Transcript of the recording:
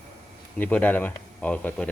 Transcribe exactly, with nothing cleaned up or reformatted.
นี่เปิดได้แล้วไหมอ๋อค่อยเปิด